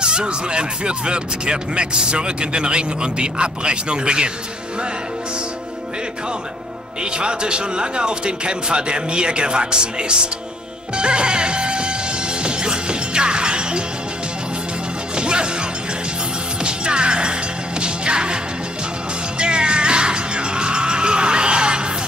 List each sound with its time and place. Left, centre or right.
0.0 s speech: right
7.0 s speech: right
11.0 s music: right
15.1 s music: right
16.6 s music: right